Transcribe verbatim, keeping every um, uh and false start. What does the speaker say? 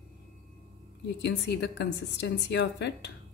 You can see the consistency of it.